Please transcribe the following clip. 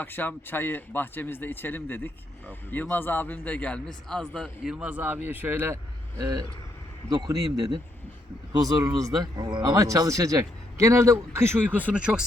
Akşam çayı bahçemizde içelim dedik. Yılmaz abim de gelmiş. Az da Yılmaz abiye şöyle dokunayım dedim. Huzurunuzda. Ama Allah razı olsun. çalışacak. Genelde kış uykusunu çok